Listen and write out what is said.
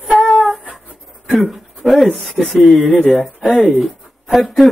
Aduh, wes ke sini dia. Hei, aduh.